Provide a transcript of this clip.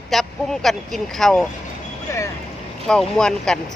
จับกลุ่มกันกินข้าว เว้าม่วนกัน